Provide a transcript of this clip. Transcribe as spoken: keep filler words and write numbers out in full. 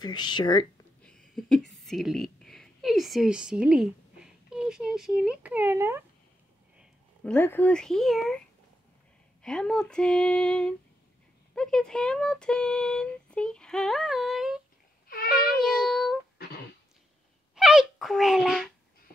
Your shirt. You're silly. You're so silly. You're so silly, Cruella. Look who's here. Hamilton. Look, it's Hamilton. Say hi. Hello. Hi, Cruella.